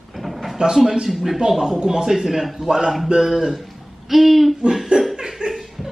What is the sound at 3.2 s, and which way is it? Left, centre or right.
Speech, centre.